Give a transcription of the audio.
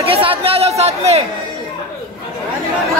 के साथ में आ जाओ, साथ में।